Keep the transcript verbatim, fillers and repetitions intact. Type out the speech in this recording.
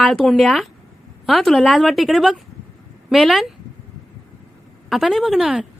तोंड्या, हा तुला लाज वाटते? इकडे बघ मेलन, आता नाही बघणार.